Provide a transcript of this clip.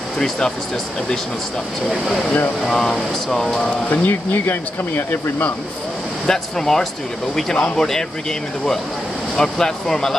3 stuff is just additional stuff too. Yeah. The new games coming out every month. That's from our studio, but we can onboard every game in the world. Our platform allows.